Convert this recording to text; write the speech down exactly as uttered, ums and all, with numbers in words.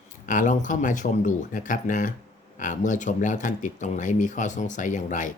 อลองเข้ามาชมดูนะครับนะ เมื่อชมแล้วท่านติดตรงไหนมีข้อสงสัยอย่างไร